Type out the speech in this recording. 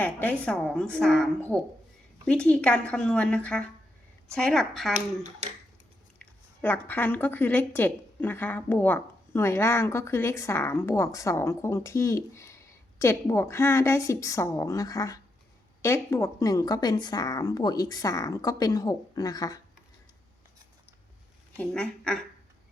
8 ได้ 2 3 6 วิธีการคำนวณนะคะ ใช้หลักพัน หลักพันก็คือเลข 7 นะคะ บวกหน่วยล่างก็คือเลข 3 บวก 2 คงที่ 7 บวก 5 ได้ 12 นะคะ x บวก 1 ก็เป็น 3 บวกอีก 3 ก็เป็น 6 นะคะ เห็นไหมอ่ะ